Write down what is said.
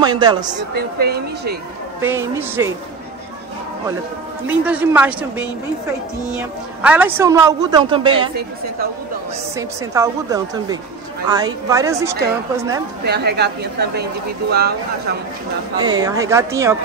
Tamanho delas? Eu tenho PMG. PMG. Olha, lindas demais também, bem feitinha. Aí elas são no algodão também, é? 100% algodão. É. 100% algodão também. Aí várias estampas, né? Tem a regatinha também individual, já falou. É, a regatinha, ó.